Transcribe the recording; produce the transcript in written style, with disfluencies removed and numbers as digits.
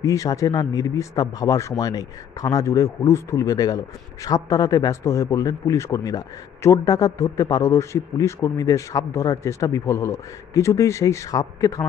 বিষ আছে না নির্বিষ তা ভাবার সময় নেই। থানা জুড়ে হুলস্থুল বেঁধে গেল। সাপ তাড়াতে ব্যস্ত হয়ে পড়লেন পুলিশ কর্মীরা। চোর ডাকাত ধরতে পারদর্শী পুলিশ কর্মীদের সাপ ধরার চেষ্টা বিফল হলো। কিছুতেই সেই সাপকে থানা।